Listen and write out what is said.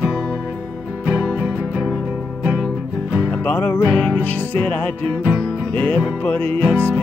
I bought a ring and she said I do, and everybody else.